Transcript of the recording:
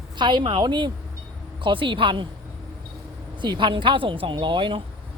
ใครเหมานี่ ขอ4,000 4,000ค่าส่ง200เนาะ